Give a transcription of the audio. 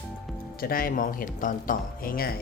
จะได้มองเห็นตอนต่อง่ายๆ